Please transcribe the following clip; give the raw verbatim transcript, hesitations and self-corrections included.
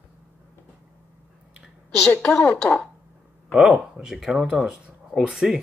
J'ai quarante ans. Oh, j'ai quarante ans aussi.